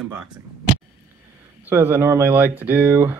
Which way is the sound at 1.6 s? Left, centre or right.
Centre.